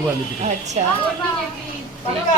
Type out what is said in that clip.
आम्ही तिकडे. अच्छा.